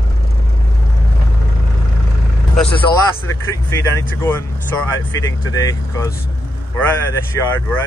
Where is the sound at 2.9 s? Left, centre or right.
Left.